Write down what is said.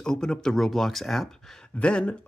Open up the Roblox app, then